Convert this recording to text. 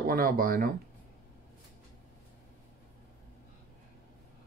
One albino.